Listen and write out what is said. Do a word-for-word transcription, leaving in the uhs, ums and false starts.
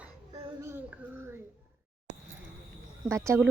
বাচ্চাগুলো।